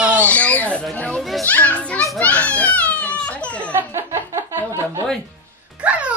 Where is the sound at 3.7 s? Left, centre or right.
Right.